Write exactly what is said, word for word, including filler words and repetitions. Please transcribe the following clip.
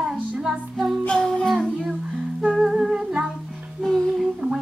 She loves the moon and you like me.